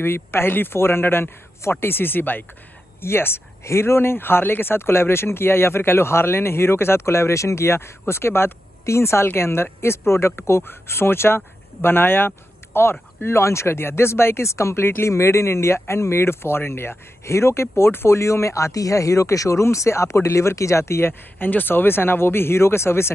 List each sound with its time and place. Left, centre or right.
0.0 s speech: left